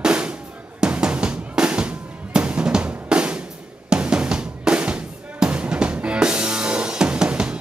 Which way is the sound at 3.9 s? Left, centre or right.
Centre.